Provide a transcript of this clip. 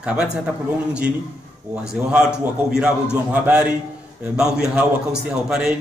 Kapvatsi hata problème mdjini, wazee wahatru wakaupvira pvo djuwa habari, baadhwi ya hao wakausiha opareni.